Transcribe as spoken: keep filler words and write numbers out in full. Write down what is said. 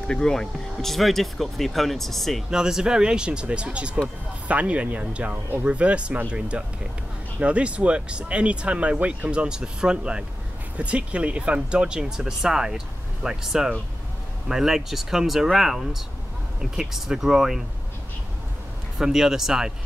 The groin, which is very difficult for the opponent to see. Now there's a variation to this which is called Fan Yuan Yang Jiao, or reverse Mandarin duck kick. Now this works anytime my weight comes onto the front leg, particularly if I'm dodging to the side, like so. My leg just comes around and kicks to the groin from the other side.